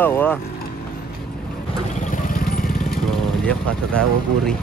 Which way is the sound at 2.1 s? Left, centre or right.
Left.